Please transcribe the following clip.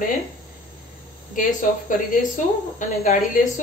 Gas of કરી દઈશું અને ગાળી લેશું.